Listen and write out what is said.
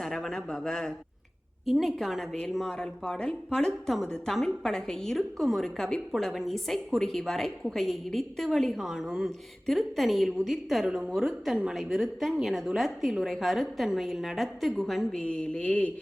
சரவண பவ. இன்னைக்கான வேல்மாறல் பாடல். பழுத்தமுது தமிழ் பலகை இருக்கும் ஒரு கவிப்புலவன் இசைக்குறுகி வரை குகையை இடித்து வழிகாணும் திருத்தணியில் உதித்தருளும் ஒருத்தன் மலை விருத்தன் எனதுலத்தில் உரை கருத்தன்மையில் நடத்து குகன் வேலே.